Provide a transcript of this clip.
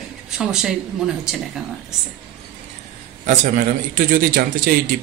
সমস্যাই মনে হচ্ছে না এখন আমার কাছে। আচ্ছা ম্যাডাম, একটু যদি জানতে চাই।